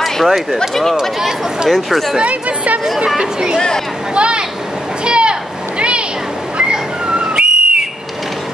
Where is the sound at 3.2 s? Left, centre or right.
Right.